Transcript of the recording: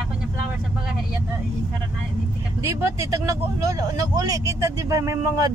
Ako niya flower sa bagay, iyat ikaran na. Di ba, titag nag-uli kita, di ba, may mga